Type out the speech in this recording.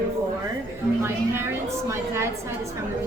Before. My parents, my dad's side is from the